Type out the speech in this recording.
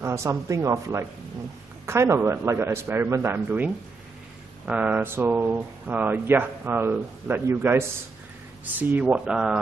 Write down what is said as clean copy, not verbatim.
Something of like kind of like an experiment that I'm doing. Yeah, I'll let you guys see what